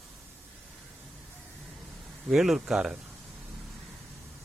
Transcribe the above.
வேலூர்காரர்.